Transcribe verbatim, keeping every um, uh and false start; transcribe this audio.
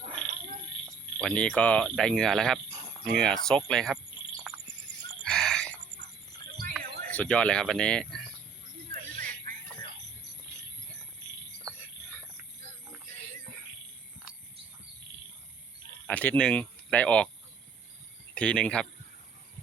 วันนี้ก็ได้เหงื่อแล้วครับ เหงื่อซกเลยครับ สุดยอดเลยครับวันนี้ อาทิตย์หนึ่งได้ออก ทีหนึ่งครับ